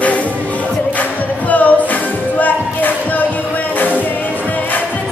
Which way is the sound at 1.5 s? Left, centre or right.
Left.